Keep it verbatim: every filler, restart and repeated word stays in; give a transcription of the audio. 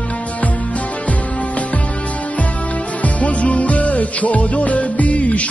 حضور چادر بیش.